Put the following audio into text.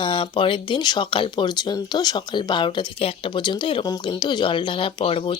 পরের দিন সকাল পর্যন্ত, সকাল 12টা থেকে 1টা পর্যন্ত এরকম কিন্তু জল ঢালা পর্ব।